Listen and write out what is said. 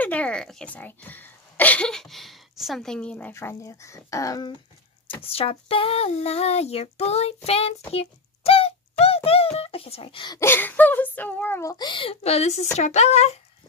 Okay, sorry. Something me and my friend do. Strawbella, your boyfriend's here. Okay, sorry. That was so horrible. But this is Strawbella.